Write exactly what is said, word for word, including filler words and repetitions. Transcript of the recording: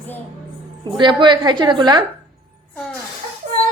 गुडिया, पोहे खायचे ना तुला?